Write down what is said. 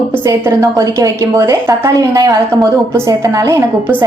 உப்பு சேர்த்திருந்தோம் கொதிக்க வைக்கும் போது. தக்காளி வெங்காயம் வதக்கும் போது உப்பு சேர்த்தனால எனக்கு உப்பு.